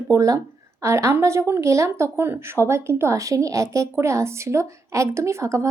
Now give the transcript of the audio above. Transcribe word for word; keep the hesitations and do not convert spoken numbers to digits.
পড়লাম। আর আমরা যখন গেলাম তখন সবাই কিন্তু আসেনি, এক এক করে আসছিল, একদমই ফাঁকা ফাঁকা।